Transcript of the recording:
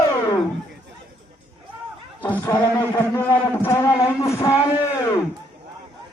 చూసుకోవాలని కమిటీ వారు చాలా లైన్ తీసుకోవాలి.